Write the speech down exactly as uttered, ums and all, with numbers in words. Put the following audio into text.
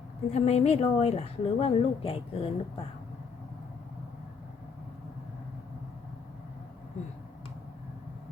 มันทำไมไม่ลอยล่ะ หรือว่ามันลูกใหญ่เกินหรือเปล่า